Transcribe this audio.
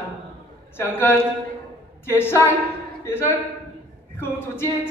想跟铁扇公主结。